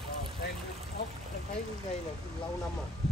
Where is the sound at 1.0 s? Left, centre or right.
Left.